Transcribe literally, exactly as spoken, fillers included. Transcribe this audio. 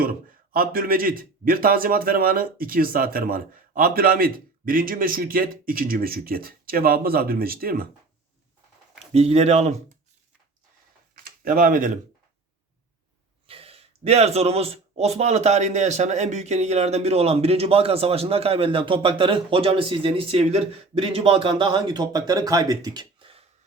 Abdülmecit bir Tanzimat Fermanı, iki Islahat Fermanı. Abdülhamit birinci Meşrutiyet, ikinci Meşrutiyet. Cevabımız Abdülmecit değil mi? Bilgileri alın. Devam edelim. Diğer sorumuz, Osmanlı tarihinde yaşanan en büyük yenilgilerden biri olan birinci Balkan Savaşı'nda kaybedilen toprakları hocanız sizden isteyebilir. birinci Balkan'da hangi toprakları kaybettik?